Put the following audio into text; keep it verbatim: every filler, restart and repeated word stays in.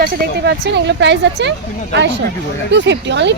আছে দেখতে পাচ্ছেন, এগুলো প্রাইস আছে আড়াইশো, two fifty only.